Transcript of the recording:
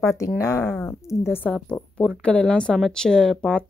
பார்த்திங்கன்னா இந்த பொருட்கள் எல்லாம் சமைச்ச.